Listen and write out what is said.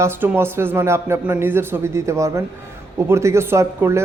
Custom watch face মানে আপনি আপনার নিজের ছবি দিতে পারবেন। উপর থেকে সোয়াইপ করলে।